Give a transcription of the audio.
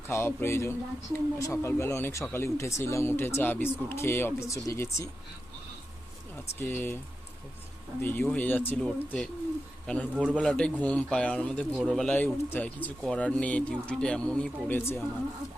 খাওয়া প্রয়োজন। সকালবেলা অনেক সকালে উঠেছিলাম, উঠে চা বিস্কুট খেয়ে অফিস চলে গেছি। আজকে দেরিও হয়ে যাচ্ছিলো উঠতে, কারণ ভোরবেলাটাই ঘুম পায় আর আমাদের ভোরবেলায় উঠতে হয়, কিছু করার নেই, ডিউটিটা এমনই পড়েছে আমার।